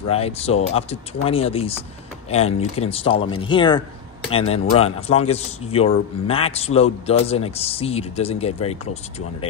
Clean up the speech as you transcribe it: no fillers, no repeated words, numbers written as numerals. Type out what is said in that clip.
right? So up to 20 of these, and you can install them in here and then run. As long as your max load doesn't exceed, it doesn't get very close to 200